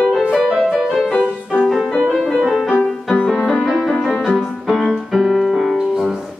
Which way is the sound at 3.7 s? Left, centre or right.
Centre.